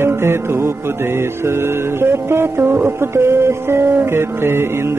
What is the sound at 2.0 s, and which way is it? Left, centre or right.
Music, right.